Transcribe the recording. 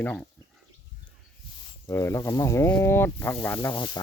น้อง แล้วก็มาหดผักหวานแล้วก็